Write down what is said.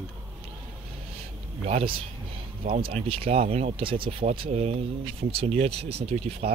Ja, das war uns eigentlich klar. Ne? Ob das jetzt sofort funktioniert, ist natürlich die Frage.